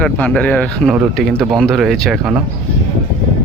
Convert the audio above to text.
ভান্ডারিয়ার নৌরুটটি কিন্তু বন্ধ রয়েছে এখনও।